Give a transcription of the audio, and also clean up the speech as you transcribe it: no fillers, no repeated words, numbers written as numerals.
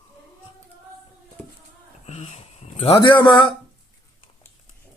Hadi ama.